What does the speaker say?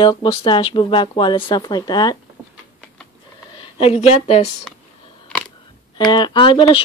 Milk Mustache, Movmac wallet, stuff like that. And you get this. And I'm gonna